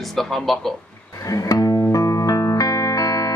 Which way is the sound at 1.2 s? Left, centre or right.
Left.